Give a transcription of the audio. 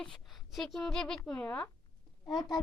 Çekince bitmiyor. Evet.